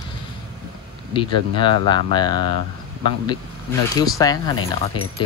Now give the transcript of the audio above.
Đi rừng hay là làm ban nơi thiếu sáng hay này nọ thì.